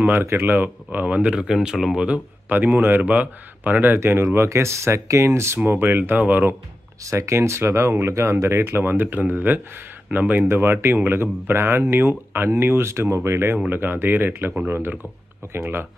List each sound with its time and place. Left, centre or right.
0.0 s speech: right; by 2.0 s centre
2.5 s speech: right
4.0 s speech: right
5.7 s speech: right
7.1 s speech: right
10.5 s speech: right